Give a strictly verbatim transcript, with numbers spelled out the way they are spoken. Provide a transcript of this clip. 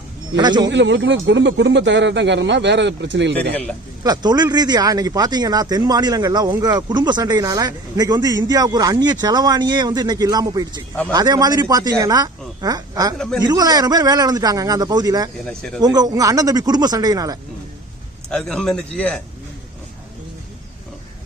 இல்ல, இல்ல முழுக்க முழுக்க குடும்ப குடும்ப தகராறு தான் காரணமா, வேற ஏதாவது பிரச்சனைகள் இருக்கா? தெரியல. இல்ல, தொழில் ரீதியா இன்னைக்கு பாத்தீங்கன்னா தென் மாநிலங்கள்ல உங்க குடும்ப சண்டையினால இன்னைக்கு வந்து இந்தியாவுக்கு ஒரு அந்நிய செலவாணியே வந்து இன்னைக்கு இல்லாம போயிடுச்சு. அதே மாதிரி பாத்தீங்கன்னா அஹ், அஹ், இருபதாயிரம் பேர் வேலை இழந்துட்டாங்க அங்க அந்த பகுதியில என்ன செய்யறது? உங்க உங்க அண்ணன் தம்பி குடும்ப சண்டையினால. அதுக்கு நம்ம என்ன செய்ய?